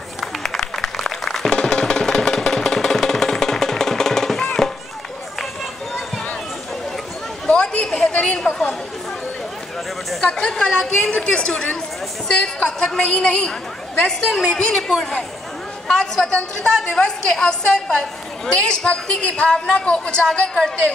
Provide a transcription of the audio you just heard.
बहुत ही बेहतरीन परफॉर्मेंस। कथक कला केंद्र के स्टूडेंट्स सिर्फ कथक में ही नहीं, वेस्टर्न में भी निपुण हैं। आज स्वतंत्रता दिवस के अवसर पर देशभक्ति की भावना को उजागर करते।